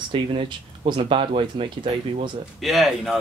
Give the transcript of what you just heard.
Stevenage. Wasn't a bad way to make your debut, was it? Yeah, you know,